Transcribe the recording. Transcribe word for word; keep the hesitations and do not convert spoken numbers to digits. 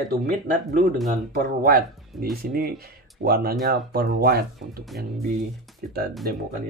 Yaitu Midnight Blue dengan Pearl White. Di sini warnanya Pearl White untuk yang di kita demokan.